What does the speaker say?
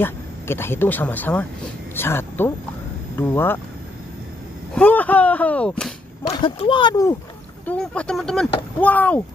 Ya, kita hitung sama-sama. 1, 2. Wow, waduh, tumpah teman-teman. Wow.